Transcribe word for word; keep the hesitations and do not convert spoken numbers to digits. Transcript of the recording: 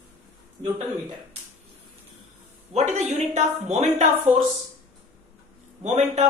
Newton meter. What is the unit of moment of force? Moment of